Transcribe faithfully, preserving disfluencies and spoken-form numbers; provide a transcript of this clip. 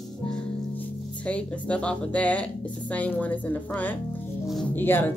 Tape and stuff off of that. It's the same one that's in the front. You got a